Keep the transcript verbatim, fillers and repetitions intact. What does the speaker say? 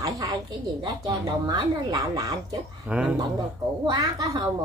Hay cái gì đó cho đồ mới nó lạ lạ một chút. À. Mình bận đồ cũ quá có hôm.